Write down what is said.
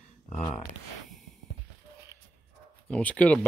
All right. Now what's good about